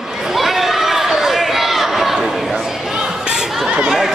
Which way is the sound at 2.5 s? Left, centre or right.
Centre.